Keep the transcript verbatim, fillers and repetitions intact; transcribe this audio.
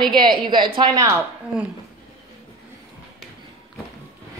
You get you get a timeout. Mm.